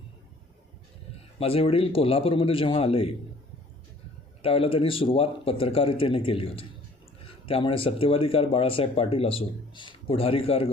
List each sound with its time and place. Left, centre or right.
1.4 s speech: left
4.4 s speech: left